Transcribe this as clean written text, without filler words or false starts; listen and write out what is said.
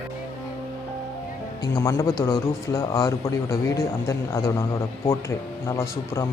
எங்கள் மண்டபத்தோட ரூஃபில் 6 படையோட வீடு, and then அதோட போர்ட்ரேட் நல்லா சூப்பராக.